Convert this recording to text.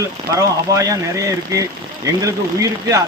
பரவும் அபாயம் நிறைய இருக்குது. எங்களுக்கு உயிருக்கு.